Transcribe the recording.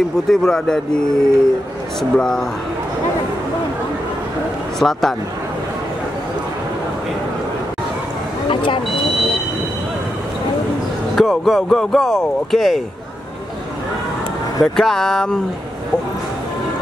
Tim putih berada di sebelah selatan. Acan. Go, go, go, go. Oke. Beckham.